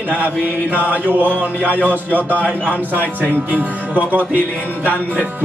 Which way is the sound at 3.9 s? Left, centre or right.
Right.